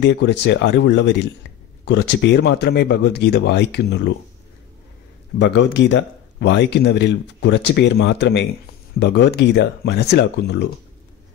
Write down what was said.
ഗീതയെക്കുറിച്ച് അറിവുള്ളവരിൽ കുറച്ച് പേർ മാത്രമേ ഭഗവത്ഗീത വായിക്കുന്നുള്ളൂ. ഭഗവത്ഗീത വായിക്കുന്നവരിൽ കുറച്ച് പേർ മാത്രമേ ഭഗവത്ഗീത മനസ്സിലാക്കുന്നുള്ളൂ.